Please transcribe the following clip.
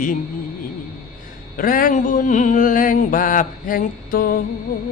มี แรงบุญแรงบาปแห่งต